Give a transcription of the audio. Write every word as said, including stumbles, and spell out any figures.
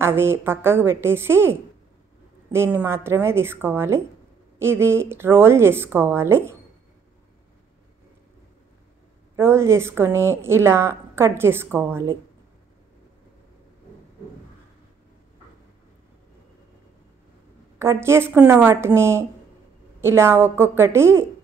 అవి పక్కకు పెట్టేసి దీన్ని మాత్రమే తీసుకోవాలి. ఇది రోల్ చేసుకోవాలి. రోల్ చేసుకొని ఇలా కట్ చేసుకోవాలి. కట్ చేసుకున్న వాటిని ఇలా ఒక్కొక్కటి.